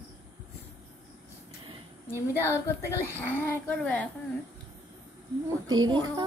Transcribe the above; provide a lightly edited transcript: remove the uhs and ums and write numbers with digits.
এমনিতে আদর করতে গেলে হ্যাঁ করবে, এখন তেল।